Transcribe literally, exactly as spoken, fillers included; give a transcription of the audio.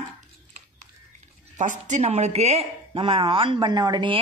First நம்மளுக்கு நம்ம on பண்ண உடனே.